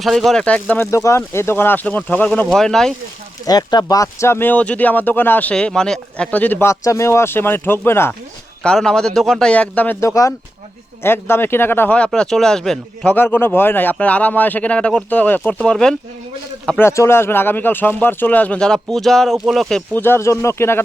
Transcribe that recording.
শাড়িঘর একটা এক দামের দোকান। এই দোকানে আসলে কোনো ঠকার কোনো ভয় নাই। একটা বাচ্চা মেয়েও যদি আমার দোকানে আসে, মানে একটা যদি বাচ্চা মেয়েও আসে, মানে ঠকবে না, কারণ আমাদের দোকানটাই এক দামের দোকান, এক দামে কেনাকাটা হয়। আপনারা চলে আসবেন, ঠকার কোনো ভয় নাই। আপনারা আরাম এসে কেনাকাটা করতে করতে পারবেন। আপনারা চলে আসবেন, আগামীকাল সোমবার চলে আসবেন। যারা পূজার উপলক্ষে পূজার জন্য কেনাকাটা।